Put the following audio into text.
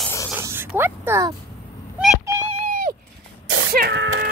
What the? Mickey!